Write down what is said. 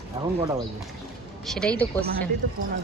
এখন কটা বাজে? সেটাই তো কোশ্চেন।